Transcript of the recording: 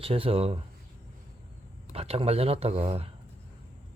해서 바짝 말려놨다가.